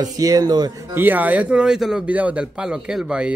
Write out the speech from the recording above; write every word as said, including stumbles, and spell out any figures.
Haciendo. Hija, esto no visto los videos del palo aquel, va. Y